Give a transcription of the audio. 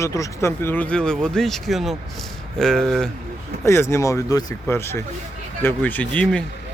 Вже трошки там підгрузили водички. Ну. А я знімав відосик перший, дякуючи Дімі.